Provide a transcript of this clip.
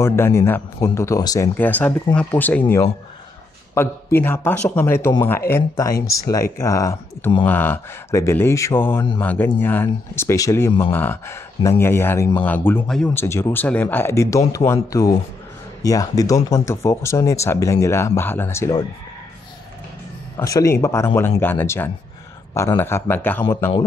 Than enough kung tutuusin. Kaya sabi ko nga po sa inyo, pag pinapasok naman itong mga end times like itong mga revelation, mga ganyan, especially yung mga nangyayaring mga gulo ngayon sa Jerusalem, they don't want to focus on it. Sabi lang nila, bahala na si Lord. Actually, yung iba parang walang gana dyan. Parang nagkakamot ng ulo.